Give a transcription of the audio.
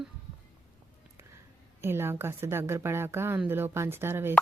ఇలా కాస్త దగ్గర పడాక అందులో పంచదార వేసి.